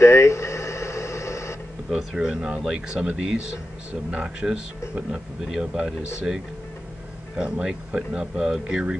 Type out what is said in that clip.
Day. We'll go through and like some of these. Subnoxious putting up a video about his SIG. Got Mike putting up a gear